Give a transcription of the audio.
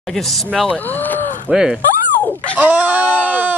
I can smell it. Where? Oh! Oh!